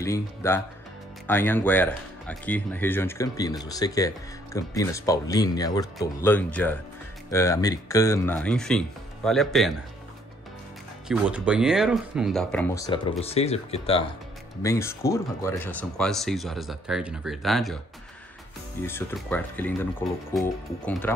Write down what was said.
Da Anhanguera, aqui na região de Campinas. Você que é Campinas, Paulínia, Hortolândia, Americana, enfim, vale a pena. Aqui o outro banheiro, não dá para mostrar para vocês, é porque tá bem escuro. Agora já são quase 6 horas da tarde, na verdade, ó. E esse outro quarto que ele ainda não colocou o